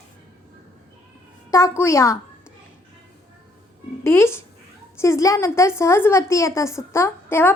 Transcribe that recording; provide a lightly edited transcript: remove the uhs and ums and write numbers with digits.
टाकूया. डिश शिजल्यानंतर सहज वरती येत असतं तेव्हा.